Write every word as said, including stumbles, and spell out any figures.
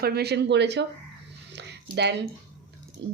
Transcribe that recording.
Affirmation করেছো, দেন।